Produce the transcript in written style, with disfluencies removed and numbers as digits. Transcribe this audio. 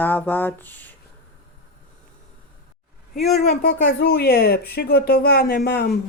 Dawać. Już Wam pokazuję, przygotowane mam.